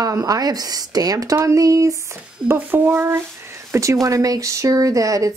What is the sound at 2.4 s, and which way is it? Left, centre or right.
A woman's voice, right.